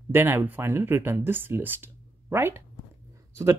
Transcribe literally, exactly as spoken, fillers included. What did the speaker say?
Then I will finally return this list, right? So the